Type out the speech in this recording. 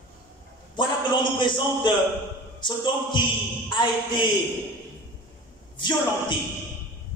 Voilà que l'on nous présente cet homme qui a été violenté.